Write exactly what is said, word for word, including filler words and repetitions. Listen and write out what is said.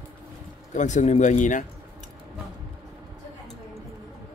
Cái bằng sừng này mười nghìn á. Vâng.